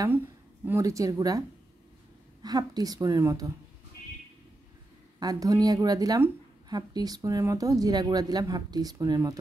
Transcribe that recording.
মরিচের গুঁড়া হাফ টিস্পুনের মতো, আর ধনিয়া গুঁড়া দিলাম হাফ টিস্পুনের মতো, জিরা গুঁড়া দিলাম হাফ টিস্পুনের মতো।